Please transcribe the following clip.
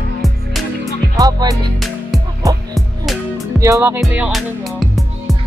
Oh, pwede. Hindi mo makita yung ano, no?